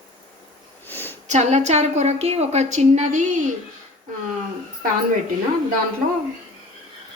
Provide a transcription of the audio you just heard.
చల్లచారు కొరకి ఒక చిన్నది పాన్ పెట్టిన, దాంట్లో.